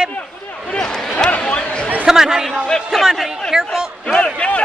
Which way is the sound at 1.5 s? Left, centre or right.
Left.